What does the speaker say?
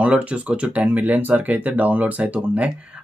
Download చూసుకోవచ్చు, 10 millions వరకు అయితే డౌన్లోడ్స్ అయితే ఉన్నాయి.